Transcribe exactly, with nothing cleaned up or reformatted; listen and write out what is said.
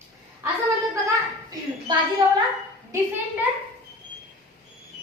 असं म्हणतात बघा, बाजीरावला डिफेंडर.